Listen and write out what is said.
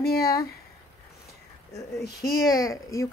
Here you